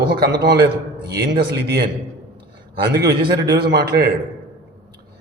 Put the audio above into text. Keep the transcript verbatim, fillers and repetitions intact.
ఊహకు అందటం లేదు, ఏంది అసలు ఇది అని. అందుకే విజయసాయి రెడ్డి రోజు మాట్లాడాడు.